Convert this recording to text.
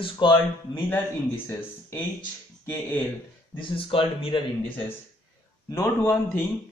Is called Miller indices, H, K, L. This is called Miller indices. Note one thing.